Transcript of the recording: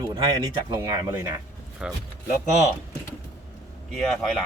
ดูดให้อันนี้จากโรงงานมาเลยนะ ครับ แล้วก็เกียร์ถอยหลัง